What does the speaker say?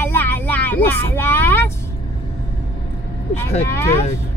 لا لا لا، علاش؟ واش هكاك؟